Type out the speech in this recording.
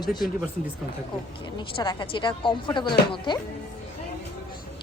20% discount থাকবে। ওকে, নেক্সটটা দেখাচ্ছি, এটা কমফোর্টেবলের মধ্যে।